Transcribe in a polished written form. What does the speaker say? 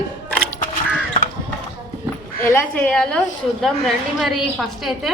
ఎలా చేయాలో చూద్దాం రండి. మరి ఫస్ట్ అయితే.